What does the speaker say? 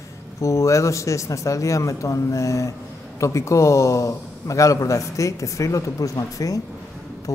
Που έδωσε στην Αυστραλία με τον τοπικό μεγάλο πρωταθλητή και θρύλο, τον Bruce McPhee.